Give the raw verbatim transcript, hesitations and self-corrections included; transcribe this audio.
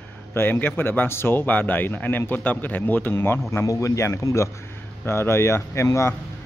Rồi em ghép với lại vang số và đẩy, anh em quan tâm có thể mua từng món hoặc là mua nguyên dàn này cũng được. Rồi, rồi em.